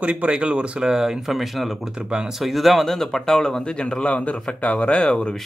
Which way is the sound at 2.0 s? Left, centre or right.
Centre.